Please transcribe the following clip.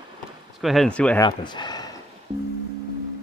Let's go ahead and see what happens.